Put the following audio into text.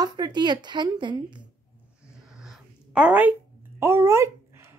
After the attendance. All right, all right.